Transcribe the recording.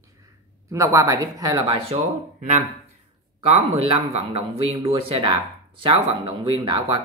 Chúng ta qua bài tiếp theo là bài số 5. Có 15 vận động viên đua xe đạp, 6 vận động viên đã qua.